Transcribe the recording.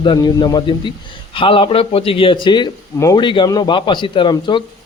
ન્યૂઝના માધ્યમથી હાલ આપણે પહોંચી ગયા છીએ મવડી ગામનો બાપા સીતારામ ચોક.